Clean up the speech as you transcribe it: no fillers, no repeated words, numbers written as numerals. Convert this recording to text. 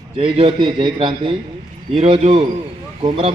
జై జ్యోతి, జై క్రాంతి. ఈరోజు కుమరం.